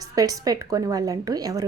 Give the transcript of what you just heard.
స్పెట్స్ పెట్టుకొని వాళ్ళంటూ ఎవరు.